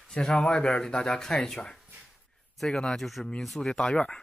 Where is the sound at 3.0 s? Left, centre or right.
Centre.